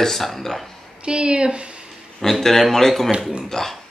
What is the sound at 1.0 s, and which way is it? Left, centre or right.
Speech, right.